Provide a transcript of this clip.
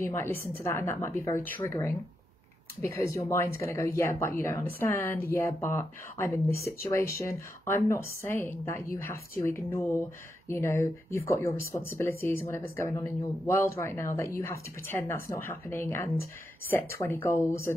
You might listen to that and that might be very triggering, because your mind's going to go, yeah, but you don't understand. Yeah, but I'm in this situation. I'm not saying that you have to ignore, you know, you've got your responsibilities and whatever's going on in your world right now, that you have to pretend that's not happening and set 20 goals.